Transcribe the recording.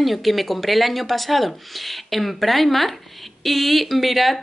Que me compré el año pasado en Primark y mirad.